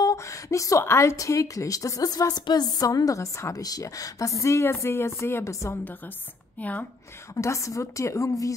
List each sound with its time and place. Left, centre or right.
0.1 s a woman's voice: left
3.6 s a woman's voice: left
6.6 s a woman's voice: left
7.3 s a woman's voice: left